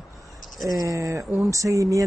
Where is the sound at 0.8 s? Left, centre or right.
Right.